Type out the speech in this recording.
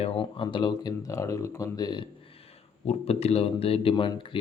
ஆகும். அந்தளவுக்கு இந்த ஆடுகளுக்கு வந்து உற்பத்தியில் வந்து டிமாண்ட்.